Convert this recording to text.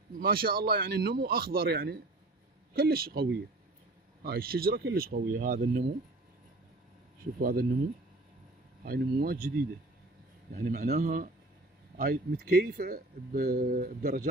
ما شاء الله، يعني النمو أخضر، يعني كلش قوية هاي الشجرة، كلش قوية. هذا النمو، شوفوا هذا النمو، هاي نموات جديدة، يعني معناها هاي متكيفه بدرجات.